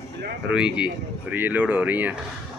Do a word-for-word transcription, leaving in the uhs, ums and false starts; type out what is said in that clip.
रुई की, और ये लोड हो रही हैं।